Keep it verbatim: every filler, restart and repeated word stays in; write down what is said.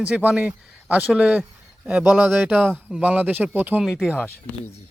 ইঞ্চি পানি আসলে আহ, বলা যায় এটা বাংলাদেশের প্রথম ইতিহাস। জি জি।